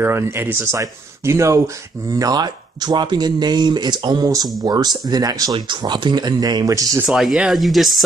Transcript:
And Eddie's just like, you know, not dropping a name is almost worse than actually dropping a name, which is just like, yeah, you just